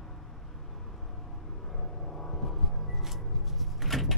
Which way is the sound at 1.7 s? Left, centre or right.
Left.